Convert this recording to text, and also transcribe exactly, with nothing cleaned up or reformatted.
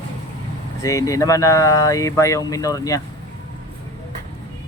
Kasi hindi naman na iba yung minor niya.